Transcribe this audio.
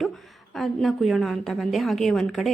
ಅದನ್ನ ಕುಯ್ಯೋಣ ಅಂತ ಬಂದೆ. ಹಾಗೆ ಒಂದು ಕಡೆ.